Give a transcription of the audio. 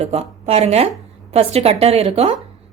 இருக்கும். பாருங்கள், first cutter இருக்கும்.